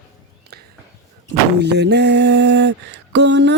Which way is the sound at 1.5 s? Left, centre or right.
Right.